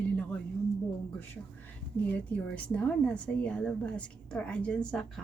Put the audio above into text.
Bili na kayo, bongga siya. Get yours now. Nasa yellow basket or andyan sa